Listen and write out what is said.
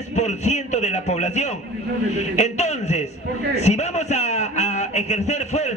Por ciento de la población. Entonces, si vamos a ejercer fuerza,